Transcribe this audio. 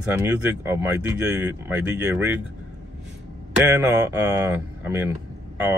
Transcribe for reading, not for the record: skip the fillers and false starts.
Some music of my DJ rig, and I mean,